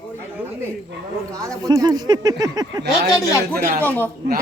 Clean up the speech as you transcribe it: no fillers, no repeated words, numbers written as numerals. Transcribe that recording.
AKDR கூட்டிட்டு போங்க.